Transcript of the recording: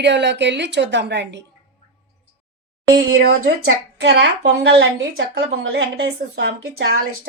వీడియోలోకి వెళ్ళి చూద్దాం రండి. ఈరోజు చక్కెర పొంగల్ అండి. చక్కెర పొంగల్ వెంకటేశ్వర స్వామికి చాలా ఇష్టం.